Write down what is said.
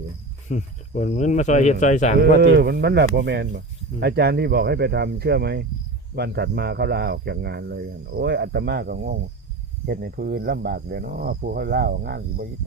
โอนเงินมาซอยเฮ็ดซอยสร้างว่าติ เออมันแบบบ่แมนบ่อาจารย์ที่บอกให้ไปทำเชื่อไหม วันถัดมาเขาลาออกจากงานเลยโอ้ยอาตมาก็งง เฮ็ดในพื้นลำบากเดี๋ยวเนาะผู้เขาลาออกงานสิบ่อี